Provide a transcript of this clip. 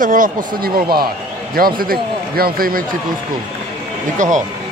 Volila v posledních volbách? Dělám si menší průzkum. Nikoho.